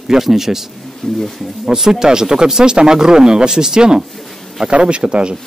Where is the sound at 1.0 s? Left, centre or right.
Centre.